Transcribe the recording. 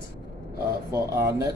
For our next.